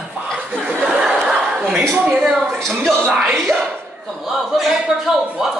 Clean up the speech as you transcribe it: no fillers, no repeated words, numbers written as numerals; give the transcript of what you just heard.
法。我没说别的呀。什么叫来呀？怎么了？我说来一块跳舞啊，怎